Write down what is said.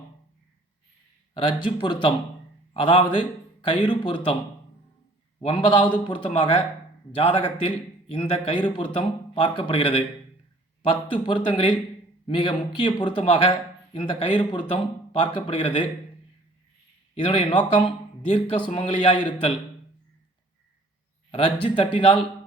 ரஜ்ஜு பொருத்தம், அதாவது கயிறு பொருத்தம். ஒன்பதாவது பொருத்தமாக ஜாதகத்தில் இந்த கயிறு பொருத்தம் பார்க்கப்படுகிறது. 10 பொருத்தங்களில் மிக முக்கிய பொருத்தமாக இந்த கயிறு பொருத்தம் பார்க்கப்படுகிறது. இதனுடைய நோக்கம் தீர்க்க சுமங்கலியாயிருத்தல். ரஜ்ஜு தட்டினால்.